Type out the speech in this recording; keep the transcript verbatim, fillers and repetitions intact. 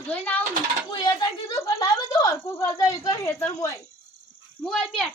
જોઈને આવું. હું એ તો કીધું કે ના, બધું હરખું કરી દે એક હેતરમાં. હું અહીં બેઠો.